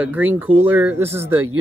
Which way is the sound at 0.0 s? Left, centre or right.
Centre.